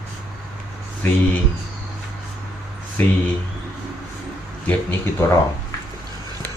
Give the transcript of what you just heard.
4 4 7นี่คือตัวรอง